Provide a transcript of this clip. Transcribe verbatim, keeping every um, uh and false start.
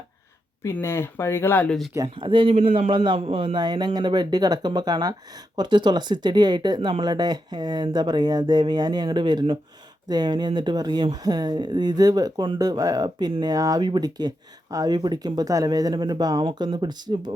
പിന്നെ വഴികൾ ആലോചിക്കാൻ. അത് കഴിഞ്ഞ് പിന്നെ നമ്മൾ നയനങ്ങനെ ബെഡ് കിടക്കുമ്പോൾ കാണാം കുറച്ച് തുളസിച്ചെടിയായിട്ട് നമ്മളുടെ എന്താ പറയുക ദേവയാനി അങ്ങോട്ട് വരുന്നു. ദേവയാനി എന്നിട്ട് പറയും, ഇത് കൊണ്ട് പിന്നെ ആവി പിടിക്കുക, ആവി പിടിക്കുമ്പോൾ തലവേദന പിന്നെ ബാമൊക്കെ ഒന്ന് പിടിച്ച്.